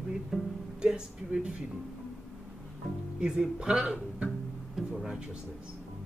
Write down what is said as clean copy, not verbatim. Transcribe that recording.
Desperate feeling. Is a pang for righteousness.